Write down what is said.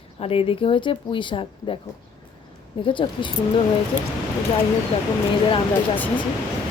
আর এদিকে হয়েছে পুঁই শাক, দেখো দেখেছো কি সুন্দর হয়েছে। তো যাই হোক, দেখো মেয়েদের আনতে যাচ্ছি।